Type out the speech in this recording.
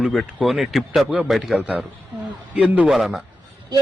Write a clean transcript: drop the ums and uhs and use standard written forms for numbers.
పెట్టుకొని tip top గా బయటికి వెళ్తారు. ఎందువలన?